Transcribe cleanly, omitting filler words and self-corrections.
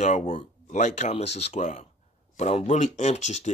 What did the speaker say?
Work. Like, comment, subscribe. But I'm really interested.